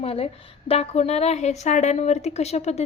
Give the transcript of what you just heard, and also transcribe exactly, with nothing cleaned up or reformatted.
तुम्हाला दाखवणार आहे साड्यांवरती कशा पद्धती.